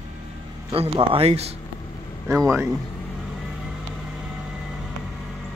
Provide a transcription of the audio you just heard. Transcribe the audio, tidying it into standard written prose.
Nothing about ice and rain.